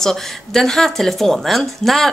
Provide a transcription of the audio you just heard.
Alltså den här telefonen, när